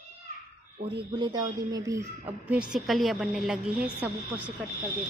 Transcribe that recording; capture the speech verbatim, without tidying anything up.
और ये गुलेदाउदी में भी अब फिर से कलियां बनने लगी है, सब ऊपर से कट कर देते।